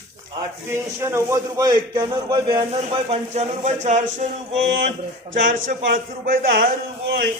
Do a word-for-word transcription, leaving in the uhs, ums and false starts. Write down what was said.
तीनशे नव्वद रुपये, एक्क्याण्णव रुपये, ब्याण्णव रुपये, पंच्याण्णव रुपये, चारशे रुपये, चारशे पाच रुपये, दहा रुपये.